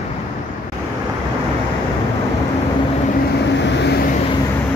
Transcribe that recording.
(no speech)